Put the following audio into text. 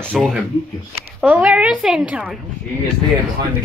Saw him. Well, where is Anton? He is there behind the